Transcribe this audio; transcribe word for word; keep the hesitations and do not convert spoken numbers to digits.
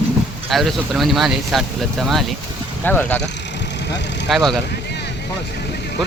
Average सुपरमध्ये माल आहे, साठ प्लसचा माल आहे. काय भाव काका? काय भाव गेला?